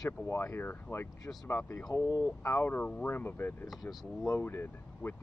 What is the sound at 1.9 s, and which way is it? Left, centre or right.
Speech, left.